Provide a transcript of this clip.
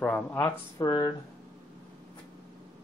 From Oxford.